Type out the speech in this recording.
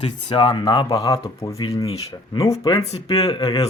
Набагато повільніше. Ну, в принципі,